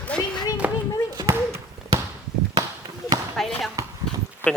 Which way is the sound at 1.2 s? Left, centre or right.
Right.